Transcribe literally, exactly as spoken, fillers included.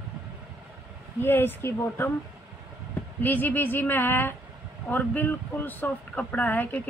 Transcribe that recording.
ये है इसकी बॉटम, लीजी बीजी में है और बिल्कुल सॉफ्ट कपड़ा है क्योंकि।